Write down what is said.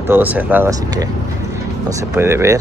Todo cerrado, así que no se puede ver.